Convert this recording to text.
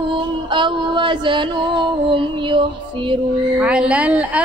أو وزنوهم يخسرون. على.